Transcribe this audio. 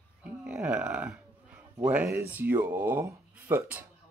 Yeah. Where's your foot?